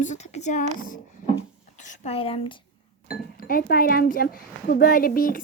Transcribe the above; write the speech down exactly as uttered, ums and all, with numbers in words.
Takacağız. Dur Bayramcığım. Evet Bayramcığım. Bu böyle.